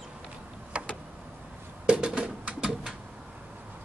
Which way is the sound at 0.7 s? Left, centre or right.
Right.